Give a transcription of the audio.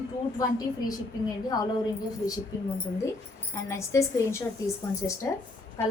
220 free shipping అండి. All over India free shipping ఉంటుంది. And నచ్చితే స్క్రీన్ షాట్ తీసుకోండి సిస్టర్.